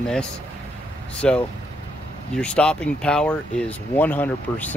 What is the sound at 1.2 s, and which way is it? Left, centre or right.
Speech, centre.